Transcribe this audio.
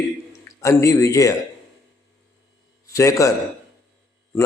అంది విజయ. శేఖర్.